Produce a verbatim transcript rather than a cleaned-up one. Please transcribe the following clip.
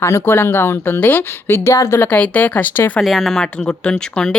అనుకూలంగా ఉంటుంది. విద్యార్థులకైతే కష్టే ఫలి అన్న మాటను గుర్తుంచుకోండి.